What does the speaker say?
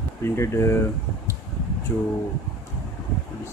Printed जो।